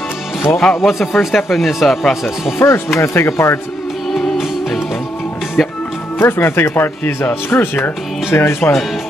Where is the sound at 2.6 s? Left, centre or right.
Left.